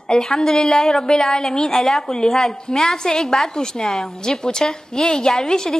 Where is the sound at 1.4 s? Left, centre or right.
Centre.